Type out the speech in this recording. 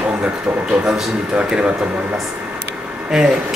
音楽と音を楽しんでいただければと思います。